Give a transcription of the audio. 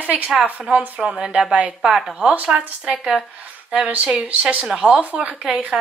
FXH van hand veranderen en daarbij het paard de hals laten strekken. Daar hebben we een 6,5 voor gekregen.